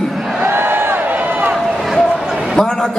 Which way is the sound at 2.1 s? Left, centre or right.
Centre.